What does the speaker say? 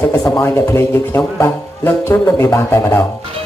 ក៏សូមឲ្យអ្នកភ្លេងយើងខ្ញុំបាទលើកជូនលោកមេបាតែម្ដង។